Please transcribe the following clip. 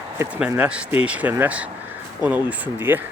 Etmenler, değişkenler ona uysun diye.